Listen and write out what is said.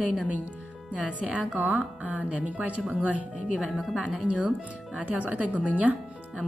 Đây là mình sẽ có để mình quay cho mọi người. Đấy, vì vậy mà các bạn hãy nhớ theo dõi kênh của mình nhé.